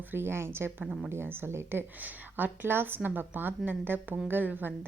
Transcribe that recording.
ஃப்ரீயாக என்ஜாய் பண்ண முடியும்னு சொல்லிட்டு அட்லாஸ்ட் நம்ம பார்த்துருந்த பொங்கல் வந்து.